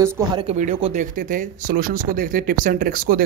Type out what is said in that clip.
इसको हर एक वीडियो को देखते थे, सॉल्यूशंस को देखते, tips and tricks को।